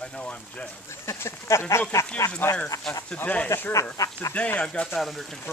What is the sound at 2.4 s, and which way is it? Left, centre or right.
Speech, left.